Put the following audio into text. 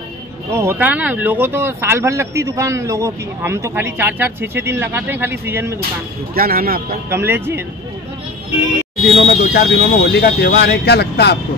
तो होता है ना, लोगों तो साल भर लगती दुकान लोगों की, हम तो खाली 4-4 6-6 दिन लगाते हैं खाली सीजन में दुकान। क्या नाम है आपका? कमलेश जैन। दिनों में, 2-4 दिनों में होली का त्यौहार है, क्या लगता है आपको?